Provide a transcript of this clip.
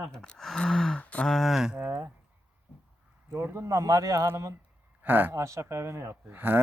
Ay. Gördün mü Maria Hanım'ın ahşap evini yapıyor. He.